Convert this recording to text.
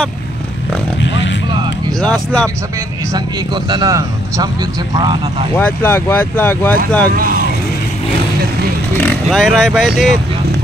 White flag. Last lap. Ibig sabihin, isang ikot na lang. Championship run na tayo. White flag, white flag, white flag. Rai Rai by 8.